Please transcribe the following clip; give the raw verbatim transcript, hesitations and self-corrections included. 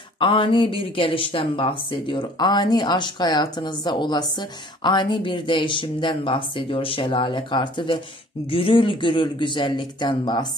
Ani bir gelişten bahsediyor. Ani aşk hayatınızda olası ani bir değişimden bahsediyor şelale kartı ve gürül gürül güzellikten bahsediyor.